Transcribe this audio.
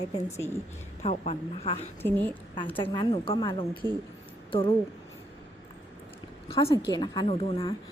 เป็นสีเทาอ่อนนะคะ ทีนี้หลังจากนั้นหนูก็มาลงที่ตัวลูก ข้อสังเกตนะคะ หนูดูนะ